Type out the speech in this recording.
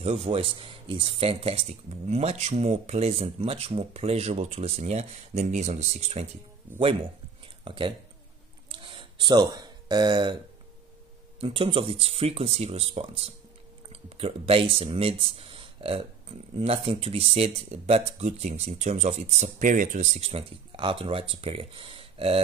Her voice is fantastic, much more pleasant, much more pleasurable to listen here than it is on the 620. Way more. Okay. So, in terms of its frequency response, bass and mids, nothing to be said but good things in terms of it's superior to the 620, out and right superior.